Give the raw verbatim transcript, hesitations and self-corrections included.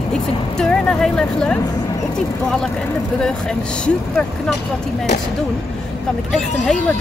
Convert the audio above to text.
Ik vind turnen heel erg leuk. Op die balk en de brug en super knap wat die mensen doen. Kan ik echt een hele